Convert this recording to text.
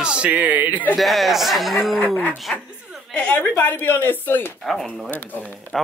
Share it. That's huge. And everybody be on their sleep. I don't know everything.